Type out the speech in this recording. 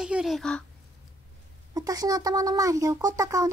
幽霊が私の頭の周りで怒った顔の。